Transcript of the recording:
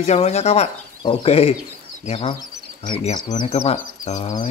Video nữa nha các bạn. Ok, đẹp không? Đấy, đẹp luôn đấy các bạn. Đấy.